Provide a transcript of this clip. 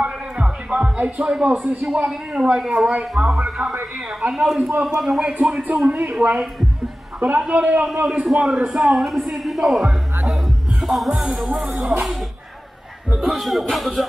Hey, Travo, since you walking in right now, right? I'm gonna come back in. I know this motherfucking Way 22 lit, right? But I know they don't know this part of the song. Let me see if you know it. I'm riding the run car. The cushion, the privilege.